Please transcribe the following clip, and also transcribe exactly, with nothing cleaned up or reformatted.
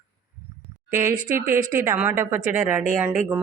Tasty tasty టమాటా పచ్చడి ready అండి.